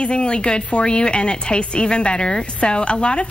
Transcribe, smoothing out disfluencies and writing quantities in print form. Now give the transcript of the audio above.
Amazingly good for you, and it tastes even better. So a lot of